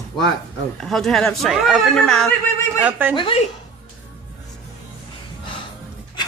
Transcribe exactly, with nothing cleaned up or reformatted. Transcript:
What? Oh. Hold your head up straight. Open Wait, wait, wait, your mouth. Wait, wait, wait, wait. Open. Wait, wait.